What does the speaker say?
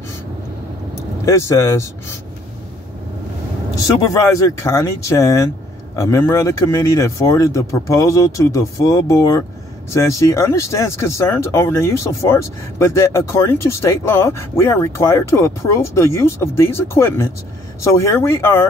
It says, Supervisor Connie Chan, a member of the committee that forwarded the proposal to the full board, says she understands concerns over the use of force, but that according to state law, we are required to approve the use of these equipments. So here we are.